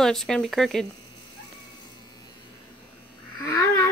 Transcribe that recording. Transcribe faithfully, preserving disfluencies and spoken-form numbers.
It's gonna be crooked.